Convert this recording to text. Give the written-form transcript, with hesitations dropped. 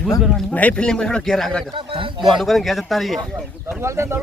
નહીં ફિલ્મ હેડો ઘેર રાખ રાખ બોનું કરીને ઘેર જતા રહીએ.